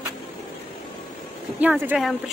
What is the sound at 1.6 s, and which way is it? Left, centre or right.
Speech, centre.